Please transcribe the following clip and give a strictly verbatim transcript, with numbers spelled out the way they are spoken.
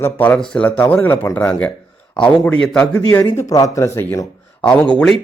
பலர் சில தவறுகளை பண்ணுறாங்க. அவங்களுடைய தகுதி அறிந்து பிரார்த்தனை செய்யணும். அவங்க உழைப்பு.